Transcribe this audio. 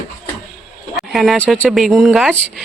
এখানে আছে হচ্ছে বেগুন গাছ।